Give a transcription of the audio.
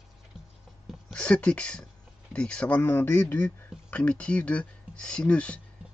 7x dx. Ça va demander du primitif de sinus.